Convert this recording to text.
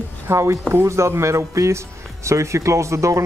How it pulls that metal piece. So if you close the door